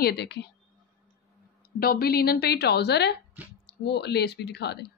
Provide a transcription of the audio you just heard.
ये देखें, dobby linen पे ही ट्राउज़र है, वो लेस भी दिखा दें।